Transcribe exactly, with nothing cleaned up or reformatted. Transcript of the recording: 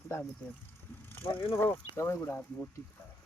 कुठं आहे मग ते? मग येऊ भाऊ. सवय कुठं आहे मोठी.